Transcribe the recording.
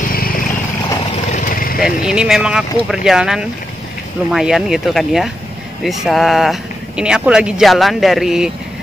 Dan ini memang aku perjalanan lumayan gitu kan ya. Bisa, ini aku lagi jalan dari